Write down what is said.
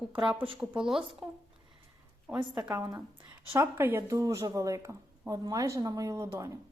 Крапочку, полоску. Ось така вона. Шапка є дуже велика, от майже на мою ладоню.